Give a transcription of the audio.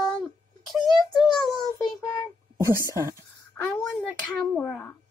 Can you do a little favor? What's that? I want the camera.